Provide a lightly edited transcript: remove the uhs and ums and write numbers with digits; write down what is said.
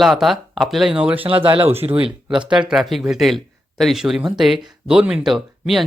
आता आपल्याला इनॉग्रेशनला जायला उशीर होईल, रस्त्यात ट्रॅफिक भेटेल. तर ईश्वरी म्हणते, 2 मिनटं, मी.